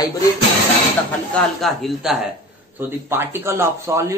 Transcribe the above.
Vibrate करता है, मतलब हल्का हल्का हिलता है। So the particle of solid.